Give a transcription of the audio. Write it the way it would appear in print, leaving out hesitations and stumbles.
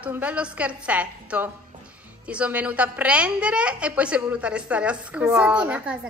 Un bello scherzetto. Ti sono venuta a prendere e poi sei voluta restare a scuola. Posso dire una cosa?